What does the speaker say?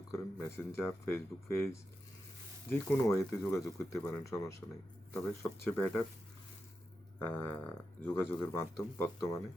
করেন, Messenger, Facebook page, যে কোনো ওয়েতে যোগাযোগ করতে পারেন, সমস্যা নেই। তবে সবচেয়ে বেটার যোগাযোগের মাধ্যম বর্তমানে।